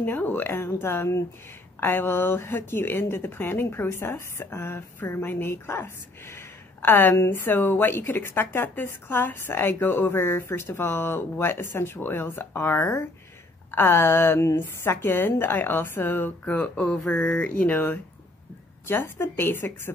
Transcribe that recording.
Know, and I will hook you into the planning process for my May class. So what you could expect at this class, I go over, first of all, what essential oils are. Second, I also go over, just the basics of